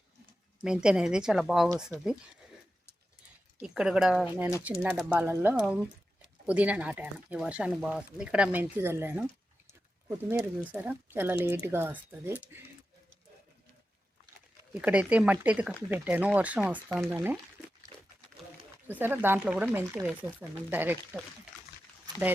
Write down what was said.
మెంతి అనేది చాలా బాగా వస్తుంది. ఇక్కడ కూడా నేను చిన్న డబ్బాలలో పుదీనా నాటాను, ఈ వర్షానికి బాగా వస్తుంది. ఇక్కడ మెంతి చల్లాను. కొత్తిమీర చూసారా, చాలా లేటుగా వస్తుంది. ఇక్కడైతే మట్టి అయితే కప్పి పెట్టాను, వర్షం వస్తుందని. చూసారా, దాంట్లో కూడా మెంతి వేసేసాను డైరెక్ట్.